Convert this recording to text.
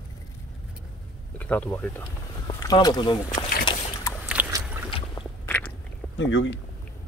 이렇게 놔둬봐 일단. 하나만 더 넣어볼게. 형님 여기.